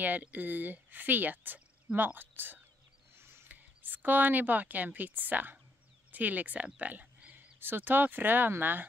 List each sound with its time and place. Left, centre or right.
0.2 s speech: right
3.2 s mechanisms: right
3.4 s speech: right
7.6 s speech: right